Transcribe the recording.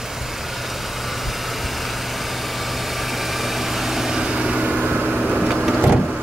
(no speech)